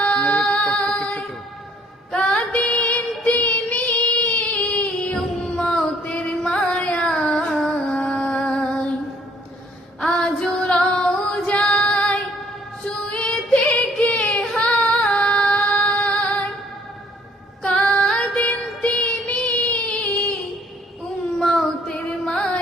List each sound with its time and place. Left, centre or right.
0.3 s music: centre
2.1 s child singing: left
6.1 s music: centre
7.9 s music: centre
10.1 s female singing: centre
13.7 s carnatic music: left
14.6 s female singing: centre
17.6 s music: left
18.0 s female singing: centre
18.4 s child singing: left
21.3 s music: centre